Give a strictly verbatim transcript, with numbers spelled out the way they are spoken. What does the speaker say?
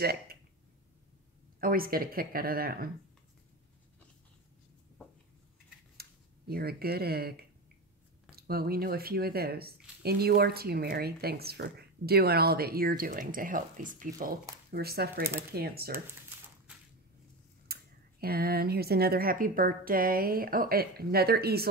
I always get a kick out of that one. You're a good egg. Well, we know a few of those. And you are too, Mary. Thanks for doing all that you're doing to help these people who are suffering with cancer. And here's another happy birthday. Oh, another easel.